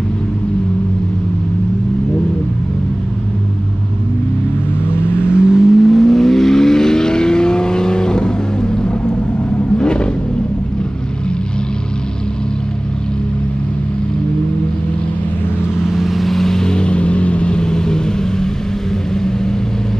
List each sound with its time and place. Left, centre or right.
4.8 s vehicle: left
5.3 s vehicle: centre
5.7 s vehicle: centre; by 10.0 s left
15.8 s vehicle: centre